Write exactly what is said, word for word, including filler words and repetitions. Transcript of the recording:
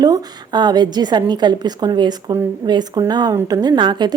Wedges అన్నీ కలిపేసుకొని వేసుకు వేసుకున్నా ఉంటుంది. నాకైతే.